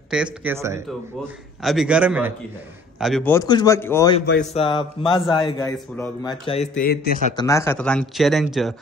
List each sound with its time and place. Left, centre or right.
0.1 s speech: centre
0.8 s a man's voice: centre; by 6.7 s left
6.8 s a man's voice: left
7.3 s a man's voice: centre